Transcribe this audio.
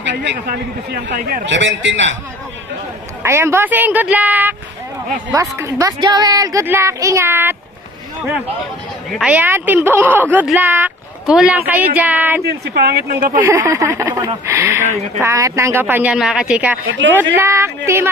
Tiger, kasali dito si Young Tiger. 17 na. Ayan, bossing, good luck. Boss Joel, good luck. Ingat. Kuya. Ayan, Team Bungo, good luck. Kulang kayo dyan. Si Pangit ng Gapan. Pangit ng Gapan, ha? Ingat kayo, ingat kayo. Pangit ng Gapan yan, mga kachika. Good luck, Team.